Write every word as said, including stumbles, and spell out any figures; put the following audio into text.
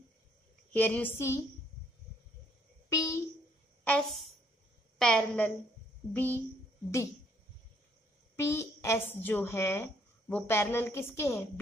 Here you see P S parallel B D. P S जो है वो parallel किसके है?